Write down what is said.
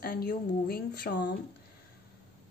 And you're moving from